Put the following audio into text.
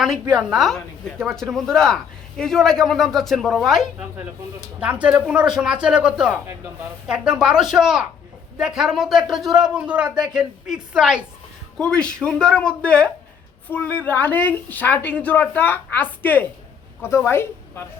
Running peer না? দেখতে পাচ্ছেন বন্ধুরা, এই জোড়া কেমন দাম চাচ্ছেন বড় ভাই? দাম চাইলে 1500। দাম চাইলে 1500, না চাইলে কত? একদম 1200। একদম 1200। দেখার মতো একটা জোড়া বন্ধুরা, দেখেন বিগ সাইজ, খুবই সুন্দরের মধ্যে ফুললি রানিং শার্টিং জোড়াটা আজকে কত ভাই? 1200।